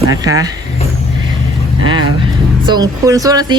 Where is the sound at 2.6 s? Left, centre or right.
Centre.